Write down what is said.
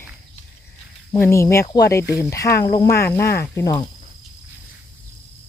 มื้อนี้แม่ครัวได้เดินทางลงมาหน้าพี่น้อง